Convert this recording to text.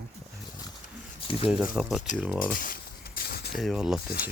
Eyvallah. Videoyu da kapatıyorum abi. Eyvallah, teşekkür.